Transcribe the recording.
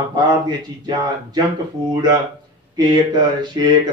باہر دیاں چیزاں، جنک food, cake, shake.